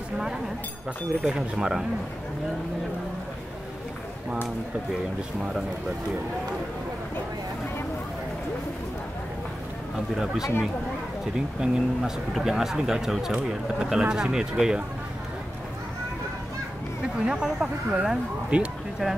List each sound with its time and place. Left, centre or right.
1.2 s speech: centre
10.1 s speech: centre
17.2 s speech: centre